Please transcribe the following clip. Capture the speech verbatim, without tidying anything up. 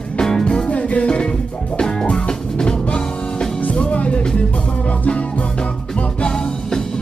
Motenge. Moba. So aye ki mokoro ti kono. Moba.